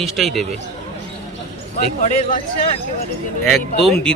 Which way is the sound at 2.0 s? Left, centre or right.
Left.